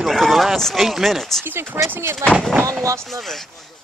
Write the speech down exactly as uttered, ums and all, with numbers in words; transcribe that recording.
For the last eight minutes. He's been caressing it like a long lost lover.